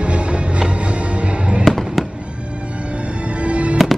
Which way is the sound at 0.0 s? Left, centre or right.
Right.